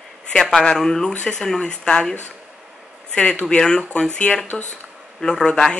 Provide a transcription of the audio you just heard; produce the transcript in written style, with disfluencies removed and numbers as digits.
Se apagaron luces en los estadios, se detuvieron los conciertos, los rodajes.